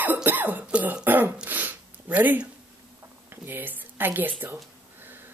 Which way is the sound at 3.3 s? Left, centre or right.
Right.